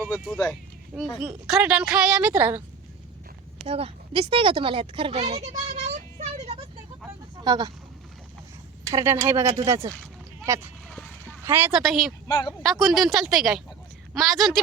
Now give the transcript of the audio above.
दूध आहे. खरडान खाया मित्रांनो. हो का, दिसतंय का तुम्हाला ह्यात खरडण आहे? हो का, खरडण आहे बघा दुधाचं ह्यात. हायच आता ही टाकून देऊन चालतंय काय? मग अजून ती.